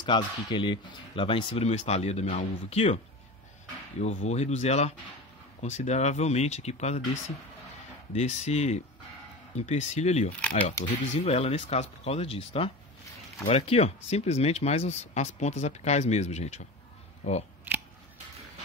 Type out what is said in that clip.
Caso aqui que ela vai em cima do meu estaleiro da minha uva aqui, ó. Eu vou reduzir ela consideravelmente aqui por causa desse empecilho ali, ó. Aí, ó, tô reduzindo ela nesse caso por causa disso, tá? Agora aqui, ó, simplesmente mais as pontas apicais mesmo, gente, ó. Ó.